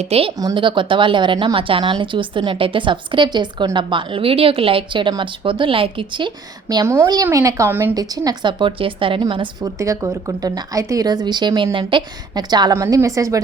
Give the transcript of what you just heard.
అయితే ముందుగా కొత్త వాళ్ళు ఎవరైనా మా ఛానల్ని చూస్తున్నట్టయితే సబ్స్క్రైబ్ చేసుకోండి అబ్బా. వీడియోకి లైక్ చేయడం మర్చిపోద్దు. లైక్ ఇచ్చి మీ అమూల్యమైన కామెంట్ ఇచ్చి నాకు సపోర్ట్ చేస్తారని మనస్ఫూర్తిగా కోరుకుంటున్నా. అయితే ఈరోజు విషయం ఏంటంటే, నాకు చాలామంది మెసేజ్.